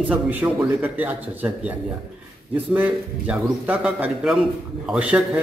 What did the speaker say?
सब विषयों को लेकर के आज चर्चा किया गया, जिसमें जागरूकता का कार्यक्रम आवश्यक है।